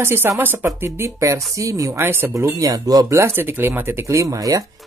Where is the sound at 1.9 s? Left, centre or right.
Right.